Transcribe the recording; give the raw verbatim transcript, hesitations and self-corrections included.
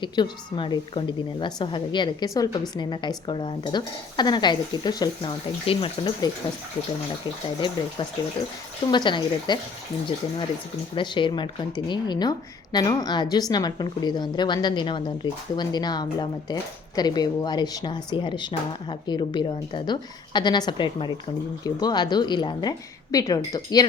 Cubes ಮಾಡಿ ಇಟ್ಕೊಂಡಿದ್ದೀನಲ್ವ, so ಹಾಗಾಗಿ ಅದಕ್ಕೆ ಸ್ವಲ್ಪ ಬಿಸಿನೀರನ್ನ ಕಾಯಿಸ್ಕೊಳ್ಳೋ ಅಂಥದ್ದು. ಅದನ್ನು ಕಾಯ್ದಕ್ಕಿಟ್ಟು ಶೆಲ್ಫ್ನ ಒಂದು ಟೈಮ್ ಕ್ಲೀನ್ ಮಾಡಿಕೊಂಡು ಬ್ರೇಕ್ಫಾಸ್ಟ್ ಪ್ರಿಪೇರ್ ಮಾಡೋಕ್ಕೆ ಇಡ್ತಾ ಇದೆ. ಬ್ರೇಕ್ಫಾಸ್ಟ್ ಇವತ್ತು ತುಂಬ ಚೆನ್ನಾಗಿರುತ್ತೆ. ನಿಮ್ಮ ಜೊತೆನೂ ಆ ರೆಸಿಪಿನೂ ಕೂಡ ಶೇರ್ ಮಾಡ್ಕೊತೀನಿ. ಇನ್ನು ನಾನು ಜ್ಯೂಸನ್ನ ಮಾಡ್ಕೊಂಡು ಕುಡಿಯೋದು ಅಂದರೆ ಒಂದೊಂದು ದಿನ ಒಂದೊಂದು ರೀತಿ. ಒಂದಿನ ಆಮ್ಲ ಮತ್ತು ಕರಿಬೇವು, ಅರಿಶಿನ, ಹಸಿ ಅರಿಶಿನ ಹಾಕಿ ರುಬ್ಬಿರೋ ಅಂಥದ್ದು, ಅದನ್ನು ಸಪ್ರೇಟ್ ಮಾಡಿ ಇಟ್ಕೊಂಡಿದ್ದೀನಿ ಕ್ಯೂಬು. ಅದು ಇಲ್ಲಾಂದರೆ ಬೀಟ್ರೋಟ್ದು ಎರಡು.